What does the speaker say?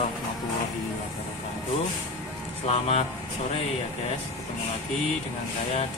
Warahmatullahi wabarakatuh. Selamat sore ya guys, ketemu lagi dengan saya.